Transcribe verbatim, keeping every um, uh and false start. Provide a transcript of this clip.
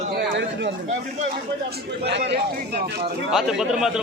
பார்த்து பத்திரமா.